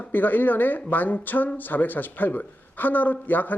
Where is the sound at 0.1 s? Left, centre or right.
Left.